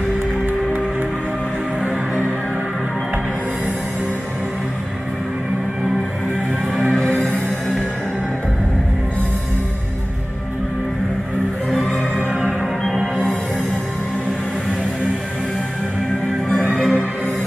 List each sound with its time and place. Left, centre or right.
6.9 s music: centre
12.4 s music: centre
16.7 s music: centre